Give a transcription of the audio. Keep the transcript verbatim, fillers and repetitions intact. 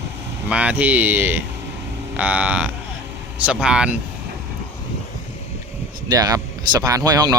มาที่ อ่า สะพาน เนี่ยครับสะพานห้วยห้องนอน